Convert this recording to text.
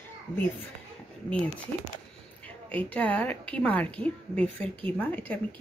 Beef নিয়েছি, এটার কিমা আর কি, বিফের কিমা। এটা আমি